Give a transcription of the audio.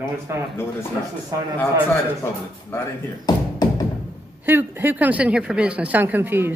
No, it's not. No, it is not. That's the sign outside. Outside is public, not in here. Who comes in here for business? I'm confused.